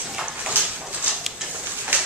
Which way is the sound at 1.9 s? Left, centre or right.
Right.